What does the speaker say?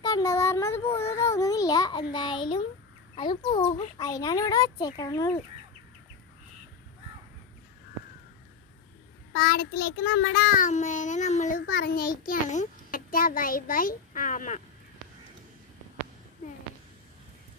കണ്ടതാരണം അത് പോകുന്നത് തോന്നുന്നില്ല. എന്തായാലും അത് പോകും. അതിനാണ് ഇവിടെ വച്ചേക്കുന്നത്. പാടത്തിലേക്ക് നമ്മുടെ ആമേനെ നമ്മൾ പറഞ്ഞയക്കാണ്. ടാറ്റാ, ബൈ ബൈ ആമ.